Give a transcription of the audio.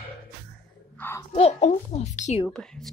Well, Olaf cube.